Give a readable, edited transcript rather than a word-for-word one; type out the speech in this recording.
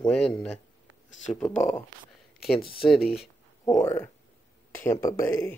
Win the Super Bowl? Kansas City or Tampa Bay?